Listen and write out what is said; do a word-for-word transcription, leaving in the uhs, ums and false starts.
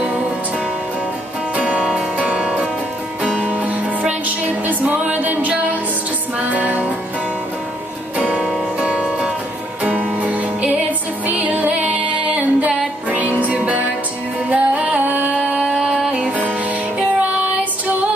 Friendship is more than just a smile. It's a feeling that brings you back to life. Your eyes told.